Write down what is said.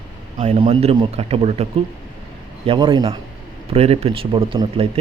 ఆయన మందిరము కట్టబడుటకు ఎవరైనా ప్రేరేపించబడుతున్నట్లయితే.